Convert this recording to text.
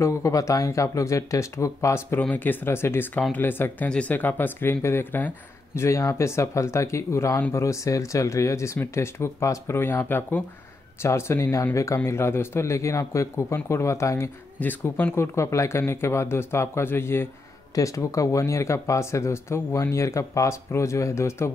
लोगों को बताएंगे कि आप लोग जो टेस्टबुक पास प्रो में किस तरह से डिस्काउंट ले सकते हैं। जैसे कि आप स्क्रीन पे देख रहे हैं, जो यहाँ पे सफलता की उड़ान भरो सेल चल रही है, जिसमें टेस्टबुक पास प्रो यहाँ पे आपको 499 का मिल रहा है दोस्तों। लेकिन आपको एक कूपन कोड बताएंगे, जिस कूपन कोड को अप्लाई करने के बाद दोस्तों आपका जो ये टेस्टबुक का 1 ईयर का पास है दोस्तों, 1 ईयर का पास प्रो जो है दोस्तों।